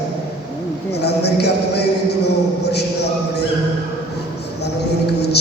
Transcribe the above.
మనందరికీ అర్థమయ్యే రీతిలో పరిశుద్ధాత్ముడే మనలోనికి వచ్చి.